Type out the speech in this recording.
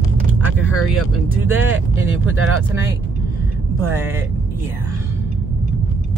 I can hurry up and do that and then put that out tonight. But yeah.